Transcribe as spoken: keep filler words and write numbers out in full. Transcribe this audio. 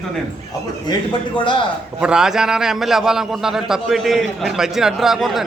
అప్పుడు ఏటి బట్టి కూడా ఇప్పుడు రాజానారాయణ ఎమ్మెల్యే అవ్వాలనుకుంటున్నారు, తప్పేంటి? మీరు మధ్యన అడ్డు రాకూడదండి.